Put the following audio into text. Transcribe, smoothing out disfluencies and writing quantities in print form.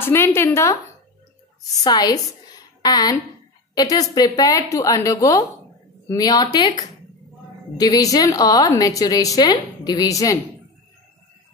In the size and it is prepared to undergo meiotic division or maturation division.